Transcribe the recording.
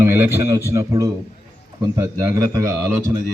Election వచ్చినప్పుడు కొంత జాగ్రత్తగా ఆలోచన.